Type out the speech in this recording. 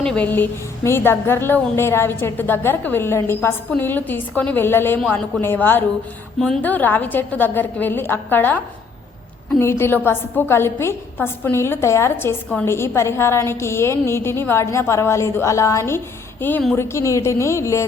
వెళ్ళి మీ దగ్గరలో ఉండే రావి చెట్టు దగ్గరకు వెళ్ళండి. పసుపు నీళ్లు తీసుకొని వెళ్ళలేము అనుకునేవారు ముందు రావి చెట్టు దగ్గరికి వెళ్ళి అక్కడ నీటిలో పసుపు కలిపి పసుపు నీళ్లు తయారు చేసుకోండి. ఈ పరిహారానికి ఏ నీటిని వాడినా పర్వాలేదు. అలా అని ఈ మురికి నీటిని.